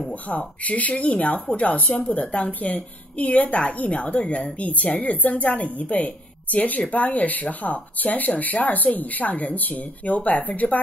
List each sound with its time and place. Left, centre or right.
0.1 s a woman's voice: left